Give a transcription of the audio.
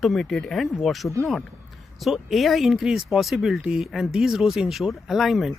Automated and what should not. So AI increases possibility and these rules ensure alignment.